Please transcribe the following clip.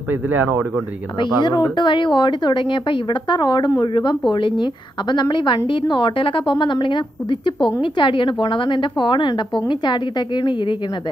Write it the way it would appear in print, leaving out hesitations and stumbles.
ഇപ്പോൾ ഇതിലെയാണ് ഓടിക്കൊണ്ടിരിക്കുന്നത്. അപ്പോൾ ഈ റൂട്ട് വഴി ഓടി തുടങ്ങിയപ്പോൾ ഇവിടുത്തെ റോഡ് മുഴുവൻ പൊളിഞ്ഞ്. അപ്പം നമ്മൾ ഈ വണ്ടി ഇരുന്ന് ഓട്ടോയിലൊക്കെ പോകുമ്പോൾ നമ്മളിങ്ങനെ കുതിച്ച് പൊങ്ങിച്ചാടിയാണ് പോണത്. അതാണ് എന്റെ ഫോൺ കണ്ട പൊങ്ങിച്ചാടിയിട്ടൊക്കെയാണ് ഇരിക്കുന്നത്.